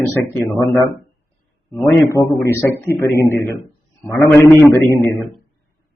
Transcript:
சக்தியை நுகர்ந்தால் நோயை போக்கக்கூடிய சக்தி பெறுகின்றீர்கள், மன வலிமையும் பெறுகின்றீர்கள்.